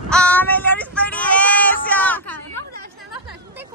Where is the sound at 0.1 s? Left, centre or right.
Centre.